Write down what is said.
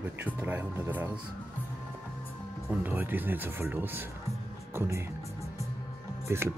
Jetzt schon 300 raus. Und heute ist nicht so viel los. Kann ich ein bissel.